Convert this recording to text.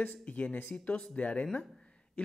Y llenecitos de arena. Y